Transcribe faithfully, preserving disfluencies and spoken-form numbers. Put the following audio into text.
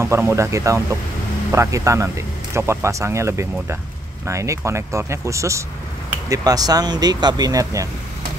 Mempermudah kita untuk perakitan nanti, copot pasangnya lebih mudah. Nah, ini konektornya khusus dipasang di kabinetnya.